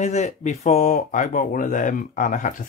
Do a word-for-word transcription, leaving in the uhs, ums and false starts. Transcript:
Is it? Before I bought one of them and I had to